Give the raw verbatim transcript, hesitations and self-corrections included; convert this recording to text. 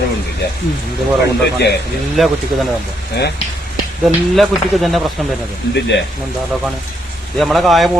ഉണ്ടല്ലേ? എന്ത് കുറവുണ്ടോ? എല്ലാ കുറ്റിക്കും തന്നെ സംഭവം. ഏഹ്? ഇതെല്ലാ കുറ്റിക്കും തന്നെ പ്രശ്നം വരുന്നത്. ഉണ്ടല്ലേ? എന്താ നോക്കാണ്, ഇത് നമ്മളെ കായ.